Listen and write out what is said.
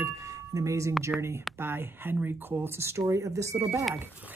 An Amazing Journey by Henry Cole. It's a story of this little bag.